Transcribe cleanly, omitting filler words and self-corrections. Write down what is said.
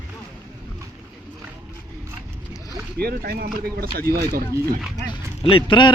ഈ ഒരു ടൈം ആകുമ്പോഴത്തേക്ക് ഇവിടെ സജീവമായി തുടങ്ങി. അല്ല, ഇത്ര.